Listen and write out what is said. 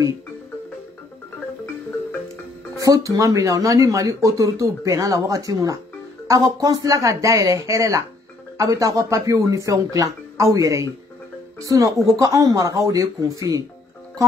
Ye fo tuma min na n'a ni Mali autorités bɛnna la wagati mun na, aw ka consulat ka dayɛlɛ hɛrɛ la, aw bɛ taa aw ka papiyew ni fɛnw dilan aw yɛrɛ ye. Sinon u ko ko anw marakaw de ye kunfin ye.